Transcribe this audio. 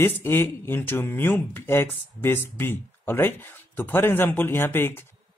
Base a into mu x base b, alright. तो for example यहाँ पे एक